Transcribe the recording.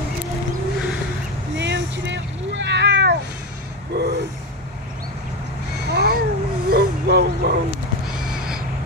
Leeuwtje, leeuw.